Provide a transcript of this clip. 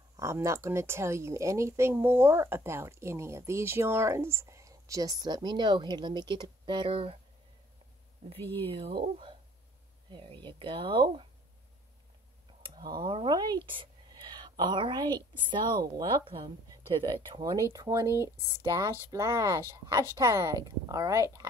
I'm not going to tell you anything more about any of these yarns. Just let me know. Here, let me get a better view. There you go. All right. All right. So welcome to the 2020 Stash Flash hashtag. All right.